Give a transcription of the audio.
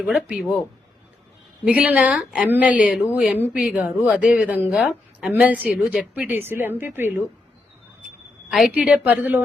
కూడా పిఓ. మిగిలిన ఎమ్మెల్యేలు, ఎంపీ గారు, అదేవిధంగా ఎమ్మెల్సీలు, జెడ్పీటీసీలు, ఎంపీపీలు ఐటీడీఏ పరిధిలో.